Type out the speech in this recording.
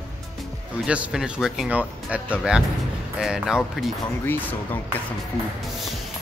So we just finished working out at the rack, and now we're pretty hungry, so we're gonna get some food.